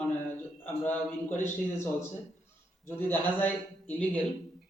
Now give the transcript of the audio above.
মানে আমরা ইনকোয়ারি স্টেজে চলছে, যদি দেখা যায় ইলিগেল।